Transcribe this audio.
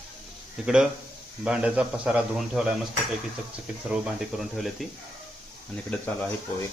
इकडं भांड्याचा पसारा धुवून ठेवला, मस्तपैकी चकचकीत सर्व भांडे करून ठेवले ती. आणि इकडे चालू आहे पोहे.